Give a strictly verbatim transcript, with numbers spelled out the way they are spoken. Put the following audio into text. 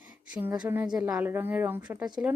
সিংহাসনের যে লাল রঙের অংশটা ছিল।